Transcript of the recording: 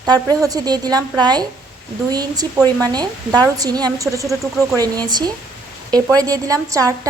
তারপরে হচ্ছে দিয়ে দিলাম প্রায় 2 ইঞ্চি পরিমাণে দারুচিনি, আমি ছোট ছোট টুকরো করে নিয়েছি। এরপরে দিয়ে দিলাম 4টা।